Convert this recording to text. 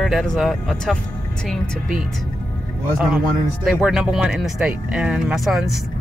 That is a tough team to beat. Was number one in the state. They were number one in the state, and my son's